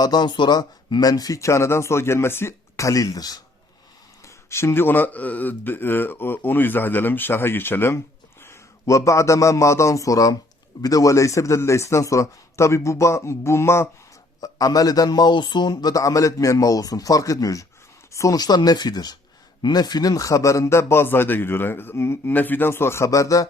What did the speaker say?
Ma'dan sonra menfi kâneden sonra gelmesi kalildir. Şimdi onu izah edelim, şerhe geçelim. Ve ba'dema ma'dan sonra bir de ve leyse, bir de leyseden sonra. Tabi bu ma amel eden ma olsun ve de amel etmeyen ma olsun, fark etmiyor. Sonuçta nefidir. Nefinin haberinde ba zayda geliyor. Yani nefiden sonra haberde.